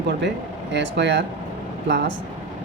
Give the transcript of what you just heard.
পড়বে এ square plus.